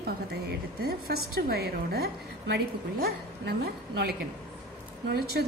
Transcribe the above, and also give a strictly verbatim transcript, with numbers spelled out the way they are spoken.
பாகத்தை எடுத்து ஃபஸ்ட்டு வயரோட மடிப்புக்குள்ளே நம்ம நுழைக்கணும். நுழைச்சது.